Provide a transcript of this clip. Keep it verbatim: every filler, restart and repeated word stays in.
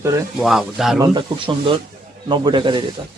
Wow, দারুণ। মালটা খুব সুন্দর, নব্বই টাকা রেট এটা।